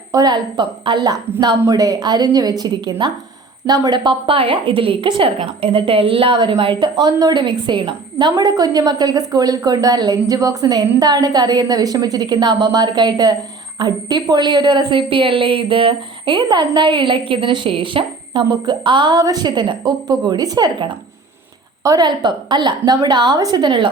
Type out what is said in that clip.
ഒരല്പം അല്ല, നമ്മുടെ അരിഞ്ഞു വെച്ചിരിക്കുന്ന നമ്മുടെ പപ്പായ ഇതിലേക്ക് ചേർക്കണം. എന്നിട്ട് എല്ലാവരുമായിട്ട് ഒന്നുകൂടി മിക്സ് ചെയ്യണം. നമ്മുടെ കുഞ്ഞുമക്കൾക്ക് സ്കൂളിൽ കൊണ്ടുപോകാൻ ലഞ്ച് ബോക്സിന് എന്താണ് കറിയെന്ന് വിഷമിച്ചിരിക്കുന്ന അമ്മമാർക്കായിട്ട് അടിപൊളി ഒരു റെസിപ്പിയല്ലേ ഇത്. ഇനി നന്നായി ഇളക്കിയതിന് ശേഷം നമുക്ക് ആവശ്യത്തിന് ഉപ്പ് കൂടി ചേർക്കണം. ഒരല്പം അല്ല, നമ്മുടെ ആവശ്യത്തിനുള്ള.